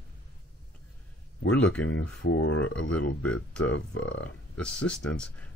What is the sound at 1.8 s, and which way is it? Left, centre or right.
Speech, left.